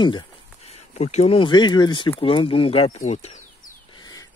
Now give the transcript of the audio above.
Ainda, porque eu não vejo ele circulando de um lugar para o outro.